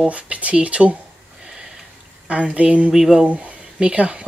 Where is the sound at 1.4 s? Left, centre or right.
Centre.